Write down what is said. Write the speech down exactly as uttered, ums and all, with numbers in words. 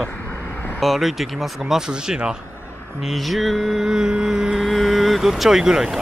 歩いていきますが、まあ涼しいな。にじゅうどちょいぐらいか。